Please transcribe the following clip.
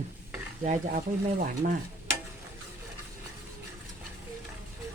ยายจะเอาไม่หวานมาก